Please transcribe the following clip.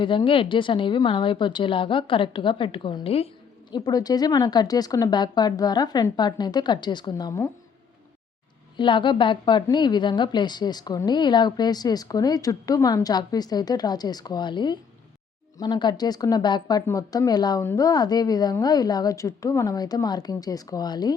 విధంగా ఎడ్జెస్ అనేవి మన వైపు వచ్చేలాగా కరెక్ట్గా పెట్టుకోండి. ఇప్పుడు వచ్చేసి మనం కట్ చేసుకున్న బ్యాక్ పార్ట్ ద్వారా ఫ్రంట్ పార్ట్ని అయితే కట్ చేసుకుందాము. ఇలాగా బ్యాక్ పార్ట్ని ఈ విధంగా ప్లేస్ చేసుకోండి. ఇలాగ ప్లేస్ చేసుకొని చుట్టూ మనం చాక్ పీస్ అయితే డ్రా చేసుకోవాలి. మనం కట్ చేసుకున్న బ్యాక్ పార్ట్ మొత్తం ఎలా ఉందో అదే విధంగా ఇలాగ చుట్టూ మనమైతే మార్కింగ్ చేసుకోవాలి.